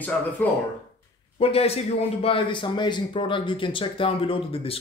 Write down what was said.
At the floor. Well guys, if you want to buy this amazing product, you can check down below to the description.